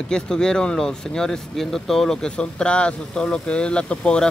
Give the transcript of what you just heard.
Aquí estuvieron los señores viendo todo lo que son trazos, todo lo que es la topografía.